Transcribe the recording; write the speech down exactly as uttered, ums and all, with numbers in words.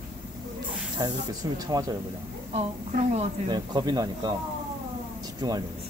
자연스럽게 숨이 참아져요, 그냥. 어, 그런 것 같아요. 네, 겁이 나니까 집중하려고.